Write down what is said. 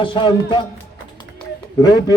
భాష అంతా రేపు.